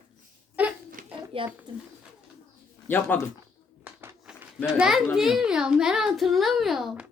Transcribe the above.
Yaptım. Yapmadım. Ben hatırlamıyorum. Bilmiyorum. Ben hatırlamıyorum.